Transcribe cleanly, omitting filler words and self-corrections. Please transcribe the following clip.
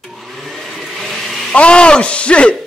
Oh shit!